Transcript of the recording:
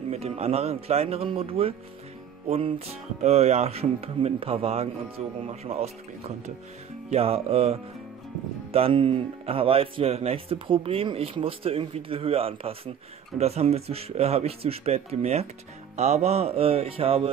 Mit dem anderen, kleineren Modul und ja, schon mit ein paar Wagen und so, wo man schon mal ausprobieren konnte. Ja, dann war jetzt wieder das nächste Problem. Ich musste irgendwie diese Höhe anpassen. Und das habe ich zu spät gemerkt. Aber ich habe